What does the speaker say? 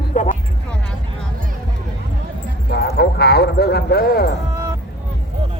ขาขาวๆนะเด้อท่านเด้อ